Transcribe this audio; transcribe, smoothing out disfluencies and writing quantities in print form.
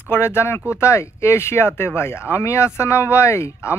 করে জানেন কোথায়? এশিয়াতে ভাই। আমি আছে না ভাই,